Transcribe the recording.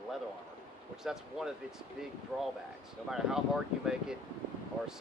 Leather armor, which that's one of its big drawbacks. No matter how hard you make it or